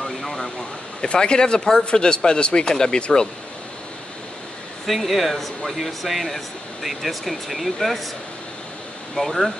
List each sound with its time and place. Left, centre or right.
0.2 s a sound: centre
1.0 s speech: left
4.8 s speech: centre
9.1 s speech: centre